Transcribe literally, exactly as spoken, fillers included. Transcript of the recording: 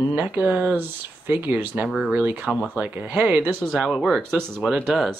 NECA's figures never really come with like a, hey, this is how it works, this is what it does.